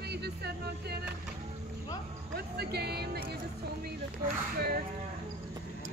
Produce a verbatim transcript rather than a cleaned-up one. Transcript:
You just said, Montana? What? What's the game that you just told me, the four square?